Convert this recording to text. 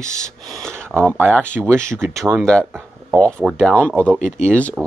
I actually wish you could turn that off or down, although it is